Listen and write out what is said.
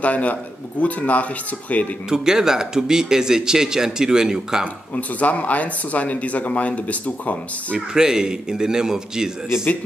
Deine gute Nachricht zu predigen. Together to be as a church until when you come. Und zusammen eins zu sein in dieser Gemeinde, bis du kommst. We pray in the name of Jesus. Wir bitten.